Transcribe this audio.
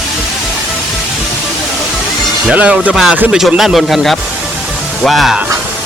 เดี๋ยวเราจะพาขึ้นไปชมด้านบนกันครับ ว่า